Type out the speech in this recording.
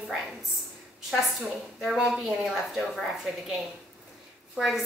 Friends. Trust me, there won't be any left over after the game. For